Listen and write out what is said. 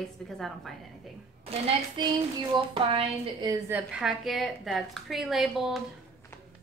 Because I don't find anything. The next thing you will find is a packet that's pre-labeled.